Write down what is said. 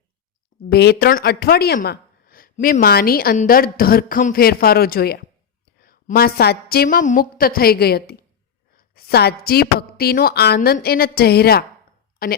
2-3 અઠવાડિયામાં મેં માની અંદર ધરખમ ફેરફારો જોયા. માં સાચેમાં મુક્ત થઈ ગઈ હતી. સાચી ભક્તિનો આનંદ એના ચહેરા અને